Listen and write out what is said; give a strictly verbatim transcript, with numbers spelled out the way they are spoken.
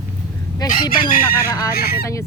Guys, di ba nung nakaraan, nakita nyo.